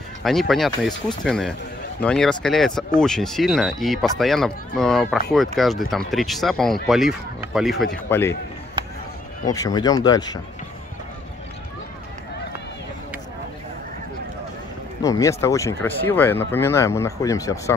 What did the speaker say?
Они, понятно, искусственные, но они раскаляются очень сильно и постоянно проходят каждые там 3 часа, по-моему, полив этих полей. В общем, идем дальше. Ну, место очень красивое. Напоминаю, мы находимся в